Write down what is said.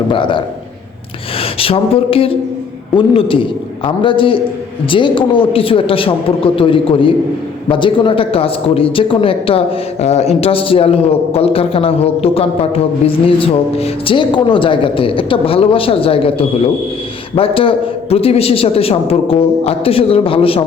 Brother. সম্পর্কের উন্নতি, আমরা যে যে কোনো কিছু একটা সম্পর্ক তৈরি করি বা যে কোনো একটা কাজ করি, যে কোনো একটা ইন্ডাস্ট্রিয়াল হোক, কলকারখানা হোক, দোকানপাট হোক, বিজনেস হোক, যে কোনো জায়গাতে একটা ভালোবাসার জায়গাতে হলেও বা একটা প্রতিবেশীর সাথে সম্পর্ক, আত্মীয় স্বজনের ভালো।